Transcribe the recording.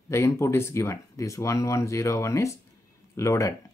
The input is given. This 1101 is loaded.